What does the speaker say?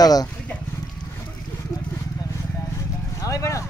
हाँ।